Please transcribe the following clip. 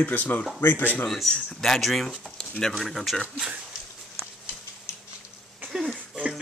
Rapist mode. Rapist mode. Rapist. That dream, never gonna come true.